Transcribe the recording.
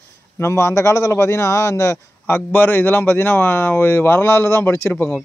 நம்ம அந்த காலத்தில் பார்த்தீங்கன்னா அந்த அக்பர் இதெல்லாம் பார்த்தீங்கன்னா வரலாறு தான் படிச்சிருப்பாங்க.